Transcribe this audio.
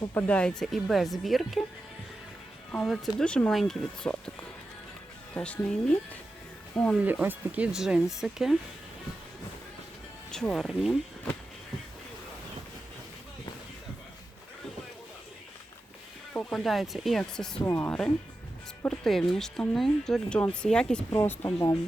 Попадається і без бірки, але це дуже маленький відсоток. Теж не міт. Only ось такі джинсики. Чорні. Попадаються і аксесуари, спортивні штани, Jack Jones. Якість просто бомба.